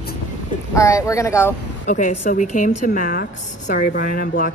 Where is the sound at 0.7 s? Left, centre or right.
Centre.